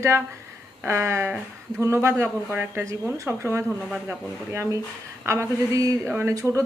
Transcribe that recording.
এটা ধন্যবাদ জ্ঞাপন করা একটা জীবন, সবসময় ধন্যবাদ জ্ঞাপন করি আমি। আমাকে যদি মানে ছোটো।